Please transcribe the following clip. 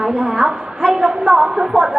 แล้ว ให้น้องๆทุกคน